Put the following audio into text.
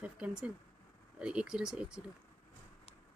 5 cancel और 1 0 से 1 0।